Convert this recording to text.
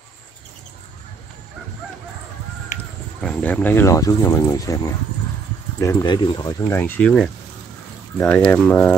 Để em lấy cái lò xuống cho mọi người xem nha. Để em để điện thoại xuống đây một xíu nha. Đợi em.